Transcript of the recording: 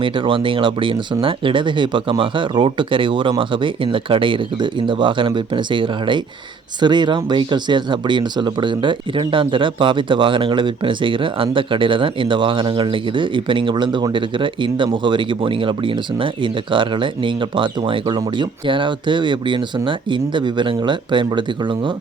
Metre வந்தீங்க அப்படின்னு சொன்னால் இடதுகை பக்கமாக ரோட்டுக்கரை ஓரமாகவே இந்த கடை இருக்குது. இந்த வாகனம் விற்பனை செய்கிற கடை ஸ்ரீராம் வெஹிக்கிள் சேல்ஸ் அப்படின்னு சொல்லப்படுகின்ற இரண்டாம் தர பாவித்த வாகனங்களை விற்பனை செய்கிற அந்த கடையில் தான் இந்த வாகனங்கள் நிற்கிது. இப்போ நீங்கள் விழுந்து கொண்டிருக்கிற இந்த முகவரிக்கு போனீங்க அப்படின்னு சொன்னால் இந்த கார்களை நீங்கள் பார்த்து வாங்கிக்கொள்ள முடியும். யாராவது தேவை அப்படின்னு சொன்னால் இந்த விவரங்களை பயன்படுத்தி கொள்ளுங்க.